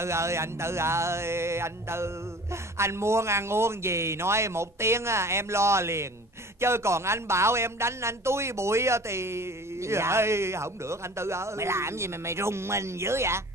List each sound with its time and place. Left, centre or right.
0.0 s speech: right